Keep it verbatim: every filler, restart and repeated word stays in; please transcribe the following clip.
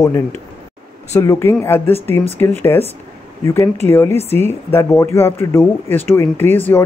Opponent. So looking at this team skill test, you can clearly see that what you have to do is to increase your